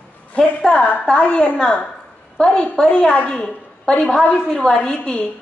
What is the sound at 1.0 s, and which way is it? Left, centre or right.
A woman's voice, left.